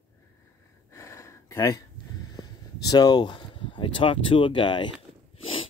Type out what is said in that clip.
Okay? So I talked to a guy.